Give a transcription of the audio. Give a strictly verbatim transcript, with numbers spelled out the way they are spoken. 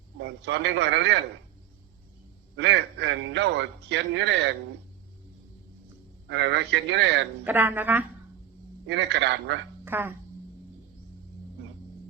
บอนสอนเด็กน้อยนักเรียน เลยเอิ่นเราเขียนอยู่ในอั่น อะไรนะเขียนอยู่ในอั่น กระดานนะคะ อยู่ในกระดานนะ ค่ะ